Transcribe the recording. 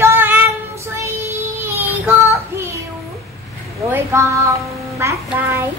Cho ăn suy khó hiểu nuôi con bác đại.